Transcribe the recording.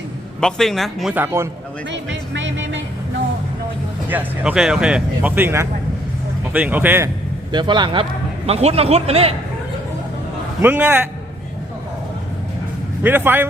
Boxing นะ มวยสากล ไม่ไม่ไม่ไม่ไม่ no no you. Yes. โอเค โอเค Boxing นะ Boxing โอเค เดี๋ยวฝรั่งครับ มังคุด มังคุดมานี่ มึงไงแหละ มีแต่ไฟ